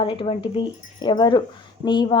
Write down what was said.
ఎటువంటివి, ఎవరు నీ.